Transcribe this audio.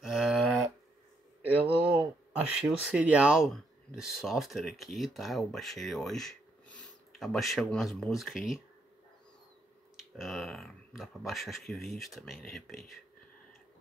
Eu não achei o serial desse software aqui, tá? Eu baixei ele hoje. Eu baixei algumas músicas aí. Dá pra baixar acho que vídeo também, de repente.